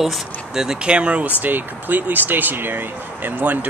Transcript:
Then the camera will stay completely stationary in one